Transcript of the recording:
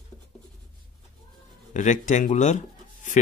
Rectangular.